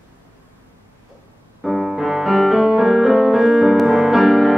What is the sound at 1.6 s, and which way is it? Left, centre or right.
Piano, right.